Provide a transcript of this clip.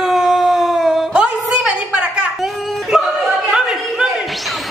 Hoy sí vení para acá. Mami, mami, mami.